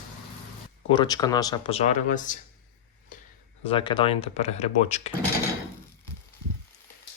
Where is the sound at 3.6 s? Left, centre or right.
Centre.